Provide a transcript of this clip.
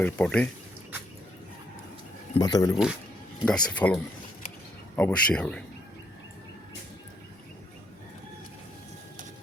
পটে বাতাবি লেবু গাছের ফলন অবশ্যই হবে।